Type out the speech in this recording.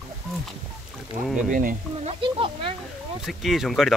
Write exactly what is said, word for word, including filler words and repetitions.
음. Baby ini. 새끼 전갈이다.